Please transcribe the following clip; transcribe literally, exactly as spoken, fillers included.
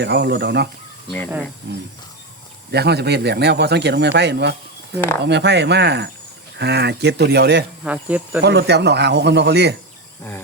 เอารถเอาเนาะ แม่นแม่น อืมเดี๋ยวเขาจะไปเห็นแหวกแนวพอสังเกตของแม่ไพ่เห็นบ่ เอาแม่ไพ่มาห้าเจ็ดตัวเดียวเด้ หาเจ็ดตัว เพราะรถแต้มดอกห้าหกกันบ่พอลี่ อ่า